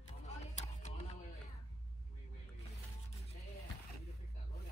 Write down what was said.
Oh no, wait. Oh no, wait, wait. Wait, wait, wait, wait. Yeah, I need to fix that loadout.